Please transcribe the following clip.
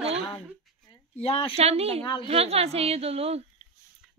यहाँ चांदनी, कहाँ कहाँ से ये दो लोग?